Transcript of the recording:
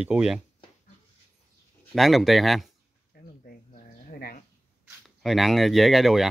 Cui vậy? Đáng đồng tiền ha. Đáng đồng tiền mà hơi nặng. Hơi nặng dễ gãy đùi à.